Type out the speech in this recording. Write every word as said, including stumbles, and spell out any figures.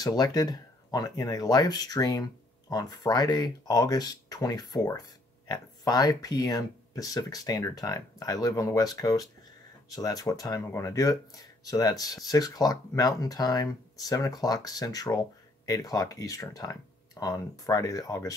Selected on in a live stream on Friday, August twenty-fourth at five P M Pacific Standard Time. I live on the West Coast, so that's what time I'm gonna do it. So that's six o'clock Mountain Time, seven o'clock Central, eight o'clock Eastern Time on Friday, August